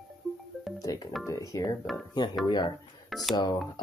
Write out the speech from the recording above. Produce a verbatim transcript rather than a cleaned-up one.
Taking a bit here, but yeah, here we are. So.